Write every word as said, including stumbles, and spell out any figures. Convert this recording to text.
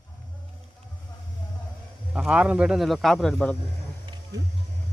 ఆ హార్న్ పెట్టడం దీంట్లో కాపీరైట్ పడుతుంది.